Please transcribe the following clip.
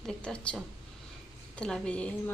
দেখতে পাচ্ছ তেলাপিয়া।